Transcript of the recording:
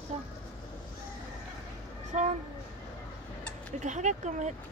손. 손. 이렇게 하게끔 해.